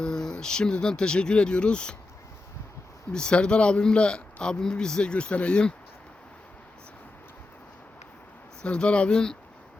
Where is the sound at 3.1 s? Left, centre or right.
Centre.